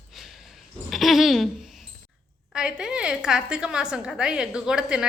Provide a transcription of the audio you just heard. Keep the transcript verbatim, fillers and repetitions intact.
అయితే కార్తీక మాసం కదా, ఎగ్ కూడా తిన.